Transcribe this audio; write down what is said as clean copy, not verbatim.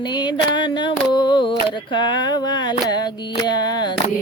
દાનવો અરખાવા લાગ્યા.